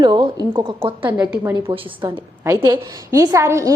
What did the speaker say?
ఇంకొక కొత్త నటిమణి పోషిస్తోంది. అయితే ఈసారి ఈ